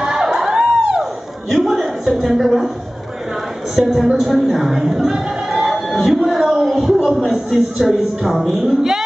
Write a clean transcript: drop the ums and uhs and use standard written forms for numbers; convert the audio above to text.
You want to, September what? September 29. You want to know who of my sister is coming?